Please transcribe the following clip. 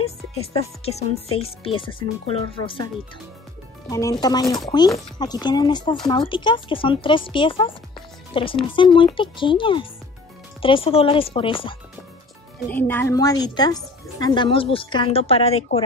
Estas que son 6 piezas en un color rosadito. En tamaño queen. Aquí tienen estas náuticas que son 3 piezas, pero se me hacen muy pequeñas. $13 por esa. En almohaditas andamos buscando para decorar.